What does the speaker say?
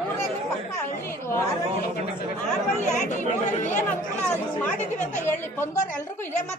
ಊರಲ್ಲಿ ಪಕ್ಕ ಹಳ್ಳಿ ಇದು, ಆರವಳ್ಳಿ ಆಗಿ ಊರಲ್ಲಿ ಏನು ಅನುಕೂಲ ಮಾಡಿದೀವಿ ಅಂತ ಹೇಳಿ ಬಂದವ್ರು ಎಲ್ರಿಗೂ ಇದೇ ಮಾತು.